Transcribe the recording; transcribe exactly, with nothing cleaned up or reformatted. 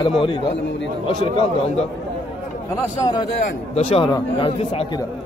على مواليد. على مواليد. عشرة كام ده عندك؟ خلاص شهر هذا يعني. ده شهر يعني تسعة كده.